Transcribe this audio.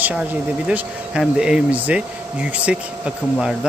Şarj edebilir hem de evimize yüksek akımlarda.